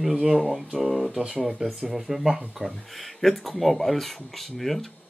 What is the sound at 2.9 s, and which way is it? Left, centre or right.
Speech, centre.